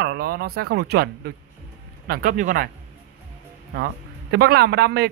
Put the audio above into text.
Nó sẽ không được chuẩn, được đẳng cấp như con này. Đó. Thì bác nào mà đam mê.